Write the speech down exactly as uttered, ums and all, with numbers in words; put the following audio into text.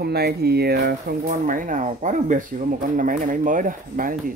Hôm nay thì không có con máy nào quá đặc biệt, chỉ có một con máy này máy mới thôi, bán cho chị.